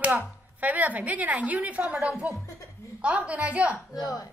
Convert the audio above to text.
Được. Phải bây giờ phải biết như này, uniform là đồng phục. Có học từ này chưa? Rồi.